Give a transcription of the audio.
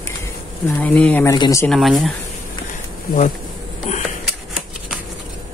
Nah, ini emergency namanya buat.